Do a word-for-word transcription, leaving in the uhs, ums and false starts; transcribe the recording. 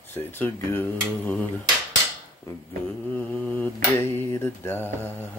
Say it's a good, a good day to die.